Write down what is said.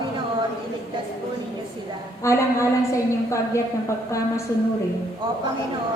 Panginoon, iligtas po ninyo sila. Alang-alang sa inyong kaagyat ng pagkamasunurin. O Panginoon,